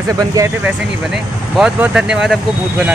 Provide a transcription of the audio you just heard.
जैसे बन के आए थे वैसे नहीं बने। बहुत बहुत धन्यवाद हमको भूत बना।